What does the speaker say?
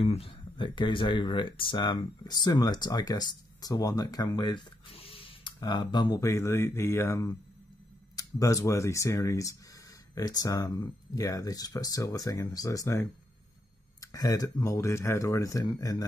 That goes over it, similar to, I guess, to the one that came with Bumblebee, the Buzzworthy series. It's yeah, they just put a silver thing in, so there's no head, molded head or anything in